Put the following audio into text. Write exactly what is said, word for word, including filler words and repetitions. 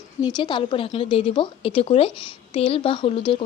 নিচে তার উপর ঢাকনাটা দিয়ে দেবো। এতে করে তেল বা হলুদের।